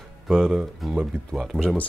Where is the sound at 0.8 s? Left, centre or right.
Centre.